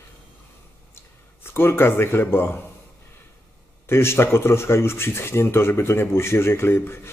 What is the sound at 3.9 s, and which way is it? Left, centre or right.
Speech, left.